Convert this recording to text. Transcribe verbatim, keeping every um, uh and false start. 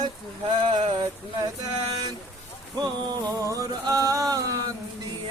Fethetmeden Kur'an.